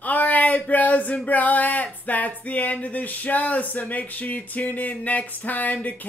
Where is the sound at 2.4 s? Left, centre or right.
Left.